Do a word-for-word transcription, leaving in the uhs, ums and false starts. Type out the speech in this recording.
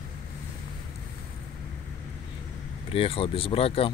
Приехала без брака.